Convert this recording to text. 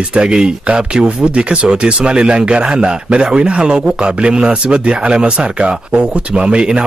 Istaagay qaabkii wufuuddii ka socotay Somaliland, gaar ahaana madaxweynaha loogu qaabilay munaasabadii caleemasaarka, oo ku tilmaamay in.